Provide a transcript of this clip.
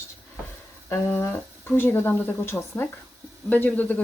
Później dodam do tego czosnek. Będziemy do tego